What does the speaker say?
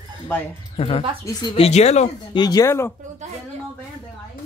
Vaya. Ajá. Y si Y hielo, y hielo. Hielo no venden ahí.